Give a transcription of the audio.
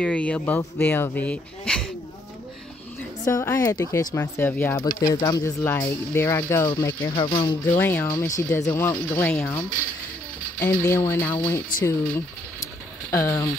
Both velvet. So I had to catch myself, y'all, because I'm just like, there I go, making her room glam, and she doesn't want glam. And then when I went to